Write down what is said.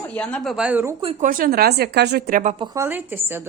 Я набиваю руку і кожен раз, як кажуть, треба похвалитися.